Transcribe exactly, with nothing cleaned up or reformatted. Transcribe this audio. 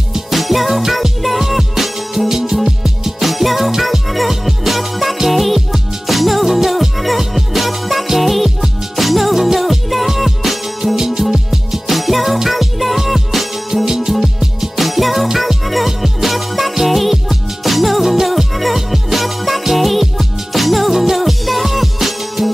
No, I'll be there. No, I'll never forget that day. No, no, never forget that day. No, no, there. No, I'll be there. No, I'll never forget that day. No, no, never forget that day. No, no, there.